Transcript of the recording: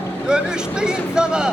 Dönüştü insana.